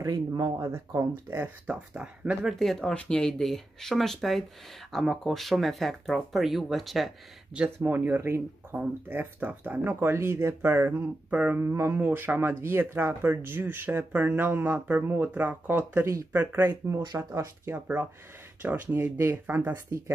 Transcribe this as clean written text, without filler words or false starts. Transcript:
Rrinë mo edhe komët e ftofta. Me të vërtet është një ide shumë e shpejt, ama ka shumë efekt pra për juve që gjithmonë ju rrinë komët e ftofta. Nuk ka lidhje për më mosha më të vjetra, për gjyshe, për nëna, për motra, ka të ri, për krejt moshat është kjo pra që është një ide fantastike.